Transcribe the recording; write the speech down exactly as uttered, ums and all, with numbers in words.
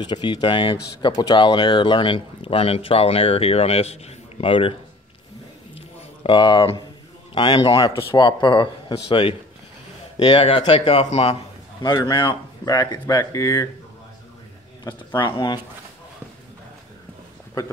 Just a few things, a couple trial and error, learning, learning trial and error here on this motor. Um, I am gonna have to swap, uh, let's see. Yeah, I gotta take off my motor mount brackets back here. That's the front one. Put the